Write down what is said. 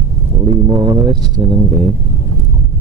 5 ngono wis seneng.